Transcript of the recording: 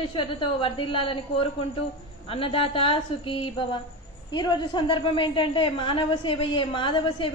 ఐశ్వర్యతో వర్ధిల్లాలని కోరుకుంటూ అన్నదాత సుఖీ భవ. ఈరోజు సందర్భం ఏంటంటే మానవ సేవయే మాధవ సేవ.